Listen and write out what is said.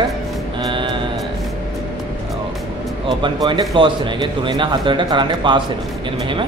Open point එක close වෙනවා. ඒ කියන්නේ 3 ඉඳන් 4ට කරන්ට් එක පාස් වෙනවා. ඒ කියන්නේ මෙහෙම.